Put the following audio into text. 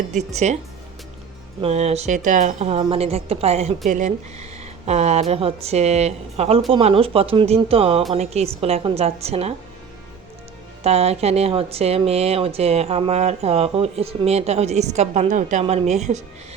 দিচ্ছে, সেটা মানে দেখতে পেলেন। আর হচ্ছে অল্প মানুষ, প্রথম দিন তো অনেকে স্কুলে এখন যাচ্ছে না। তা এখানে হচ্ছে মেয়ে, ওই যে আমার ওই মেয়েটা, ওই যে স্কার্ফ বাঁধা, ওইটা আমার মেয়ে।